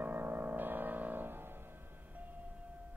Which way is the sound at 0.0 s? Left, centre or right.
Right.